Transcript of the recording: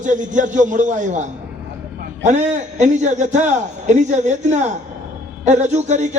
જે વિદ્યાર્થીઓ મળવા આવ્યા અને એની જે વ્યથા, એની જે વેદના એ રજૂ કરી કે.